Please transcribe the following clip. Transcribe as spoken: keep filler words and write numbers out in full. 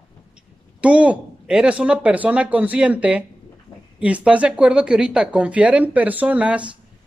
Tú eres una persona consciente y estás de acuerdo que ahorita confiar en personas.